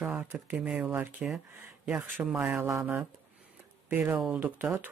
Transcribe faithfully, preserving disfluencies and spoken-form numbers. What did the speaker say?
Artıq demək olar ki, yaxşı mayalanıb. Belə olduqda.